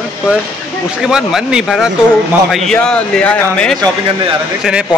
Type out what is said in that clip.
पर उसके बाद मन नहीं भरा तो भैया ले आए हमें शॉपिंग करने जा रहे थे।